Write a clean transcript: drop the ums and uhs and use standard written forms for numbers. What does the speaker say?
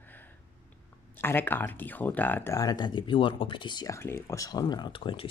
არა კარგი, ხო, და არადადებითი, უარყოფითი სიახლე იყოს, ხომ, რა თქვენთვის.